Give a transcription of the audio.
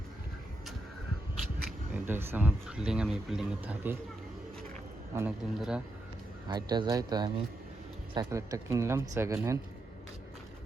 এটা হচ্ছে আমার বিল্ডিং, আমি বিল্ডিংয়ে থাকি অনেকদিন ধরে। হাইটা যাই, তো আমি সাইকেল একটা কিনলাম সেকেন্ড হ্যান্ড।